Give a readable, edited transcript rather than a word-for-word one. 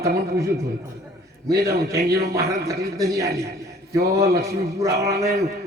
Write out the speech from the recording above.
તમને પૂછ્યું હતું મેં, તમે કેંગીમાં મહારાજ તકલીફ નહીં આલી તો લક્ષ્મીપુરા વાળાને.